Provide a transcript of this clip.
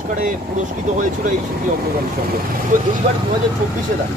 পুরস্কৃত হয়েছিল এই সিঁথি অগ্রগামী সংঘ। তো এইবার 2024-এ দাঁড়িয়ে।